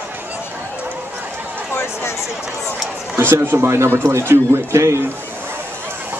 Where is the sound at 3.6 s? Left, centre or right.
Right.